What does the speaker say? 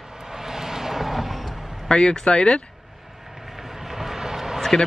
Are you excited? It's gonna